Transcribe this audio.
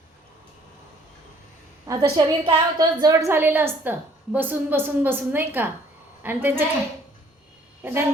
आता शरीर काय होतं, जड झालेलं असतं बसून बसून बसून, नाही का? आणि त्यांचं.